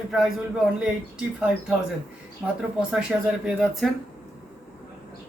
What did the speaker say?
Price will be only 85,000, মাত্র 85,000-এ পেয়ে যাচ্ছেন।